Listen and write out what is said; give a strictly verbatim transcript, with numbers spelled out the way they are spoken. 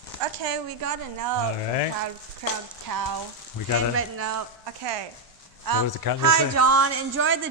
Okay, we got a note. All right. Proud, proud cow. We got a Handwritten note. Okay. Um, What does the cat say? Hi, John. Enjoy the